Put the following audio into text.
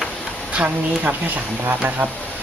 ครั้งนี้ทำแค่3 part นะครับ